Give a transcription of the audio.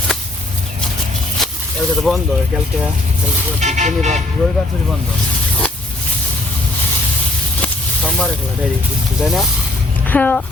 কালকে তো বন্ধ, কালকে শনিবার, রবিবার শনি বন্ধ, সোমবারে খোলা ডাইরেক্ট, তাই না? হ্যাঁ।